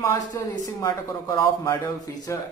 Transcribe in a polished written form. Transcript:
Master Racing Matter Corner of Medal feature.